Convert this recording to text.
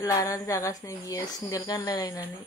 लानानै जागासिनो बियो, सिन्देल गानलायलायनानै।